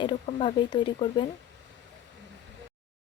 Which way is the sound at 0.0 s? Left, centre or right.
Left.